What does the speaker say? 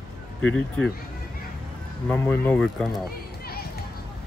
Перейти на мой новый канал.